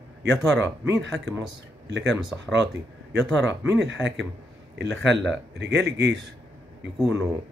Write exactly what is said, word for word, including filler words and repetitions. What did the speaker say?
يا ترى مين حاكم مصر اللي كان مسحراتي؟ يا ترى مين الحاكم اللي خلى رجال الجيش يكونوا؟